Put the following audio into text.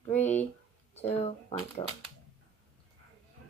3, 2, 1, go.